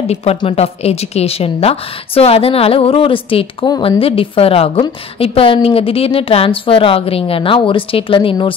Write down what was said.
Department of education தான். So அதனால் ஒரு ஒரு ஸ்டேட்க்கும் வந்து டிஃபர் ஆகும். இப்போ நீங்கள் திடீர்னு ட்ரான்ஸ்ஃபர் ஆகுறீங்கன்னா ஒரு ஸ்டேட்லேருந்து இன்னொரு